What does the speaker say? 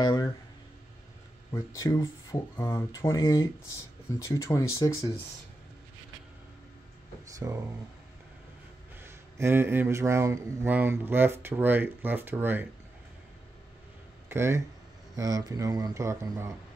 With two 28s and two 26s. So, and it was round left to right, left to right. Okay, if you know what I'm talking about.